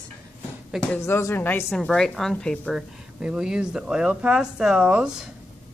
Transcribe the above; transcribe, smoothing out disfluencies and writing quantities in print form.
Because those are nice and bright on paper. We will use the oil pastels.